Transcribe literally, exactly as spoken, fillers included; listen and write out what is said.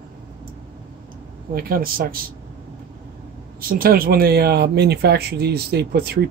Well, that kinda sucks. Sometimes when they uh, manufacture these, they put three